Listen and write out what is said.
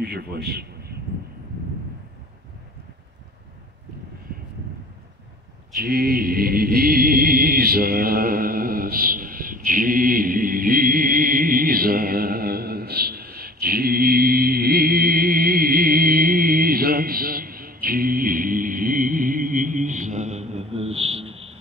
Use your voice. Jesus, Jesus, Jesus, Jesus.